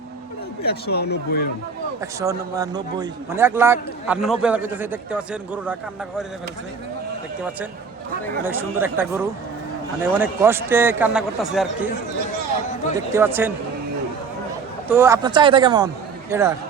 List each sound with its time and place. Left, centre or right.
0.6 s speech: left
2.0 s a man's voice: centre
8.4 s a man's voice: centre
13.1 s a man's voice: centre
14.8 s a man's voice: centre